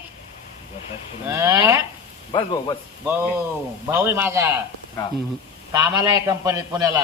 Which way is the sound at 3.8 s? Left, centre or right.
Centre.